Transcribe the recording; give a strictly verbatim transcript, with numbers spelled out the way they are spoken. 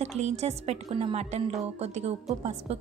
Clean చేసి పెట్టుకున్న మటన్లో కొద్దిగా ఉప్పు, పసుపు.